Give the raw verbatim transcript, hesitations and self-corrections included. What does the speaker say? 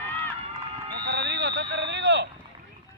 Toca Rodrigo, toca Rodrigo.